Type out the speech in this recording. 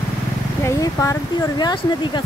क्या ये पार्वती और व्यास नदी का।